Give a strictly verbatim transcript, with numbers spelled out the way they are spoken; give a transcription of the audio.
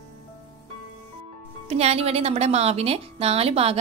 ഇപ്പം ഞാനിവിടെ നമ്മുടെ മാവിനെ നാല് ഭാഗം